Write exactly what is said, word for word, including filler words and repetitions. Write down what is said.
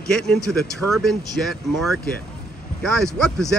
Getting into the turbine jet market. Guys, what possessed